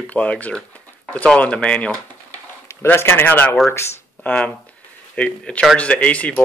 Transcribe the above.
Plugs, or it's all in the manual. But that's kind of how that works. It charges at AC